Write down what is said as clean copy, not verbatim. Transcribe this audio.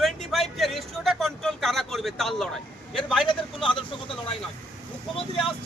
25 যে রেশিওটা কন্ট্রোল কারা করবে তার লড়াই, এর বাইরে কোনো আদর্শগত লড়াই নয়। মুখ্যমন্ত্রী আসছে।